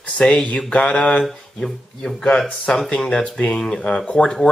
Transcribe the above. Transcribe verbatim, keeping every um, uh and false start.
Say you've got a you've you've got something that's being uh, court ordered.